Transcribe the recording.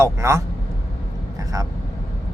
ตกเนาะ นะครับ